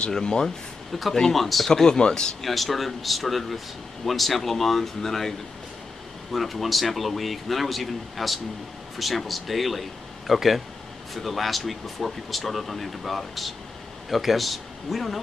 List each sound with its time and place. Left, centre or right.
0.1 s speech: centre
0.9 s speech: centre
1.7 s speech: centre
2.4 s speech: centre
6.3 s speech: centre